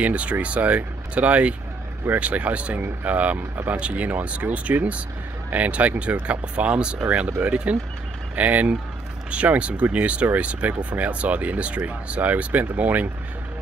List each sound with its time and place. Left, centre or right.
0.0 s speech: right